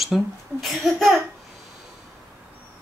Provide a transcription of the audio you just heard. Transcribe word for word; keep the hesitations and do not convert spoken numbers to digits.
Да.